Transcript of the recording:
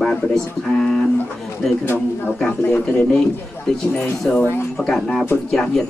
បានបដិស្ថាននៅក្នុងឱកាសវេលាគ្រានេះ។ ដូច្នេះសូមប្រកាសណាពុទ្ធចាស់ញាតិ។